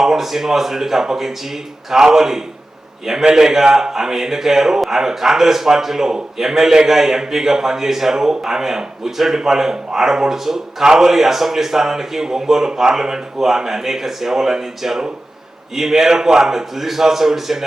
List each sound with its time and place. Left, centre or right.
0.0 s speech: centre
10.8 s a man's voice: right
11.1 s speech: centre